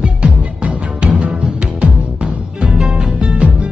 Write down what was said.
(no speech)